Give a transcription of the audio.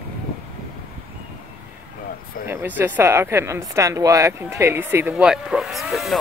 Right, so it was just like I couldn't understand why I can clearly see the white props but not.